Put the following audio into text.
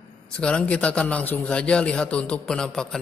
Sekarang kita akan langsung saja lihat untuk penampakan.